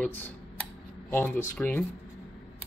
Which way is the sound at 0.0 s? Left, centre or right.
Centre.